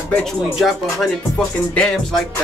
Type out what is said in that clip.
Bet you we drop 100 fucking dams like that.